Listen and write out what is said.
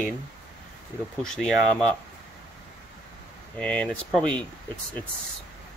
In, it'll push the arm up, and it's probably it's.